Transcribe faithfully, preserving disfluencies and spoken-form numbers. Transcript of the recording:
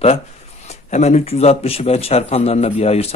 Hemen üç yüz altmışı ben çarpanlarına bir ayırsam.